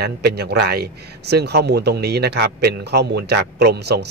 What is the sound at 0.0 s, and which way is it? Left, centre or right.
A man's voice, right.